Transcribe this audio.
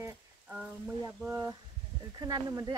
मैयाबो खोनानो मोन्दों।